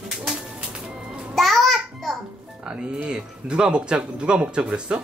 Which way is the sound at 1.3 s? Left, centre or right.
Centre.